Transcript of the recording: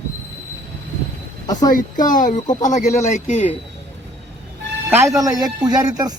असं इतकं विकोपाला गेलेलं आहे की काय झालं, एक पुजारी तर.